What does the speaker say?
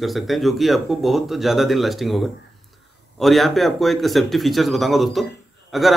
कर सकते हैं, जो कि आपको बहुत ज़्यादा दिन लास्टिंग होगा। और यहाँ पे आपको एक सेफ्टी फीचर्स बताऊंगा दोस्तों। अगर